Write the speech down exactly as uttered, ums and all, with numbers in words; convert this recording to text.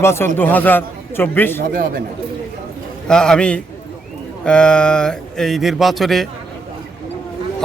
নির্বাচন দু হাজার চব্বিশ আমি আহ, এই নির্বাচনে।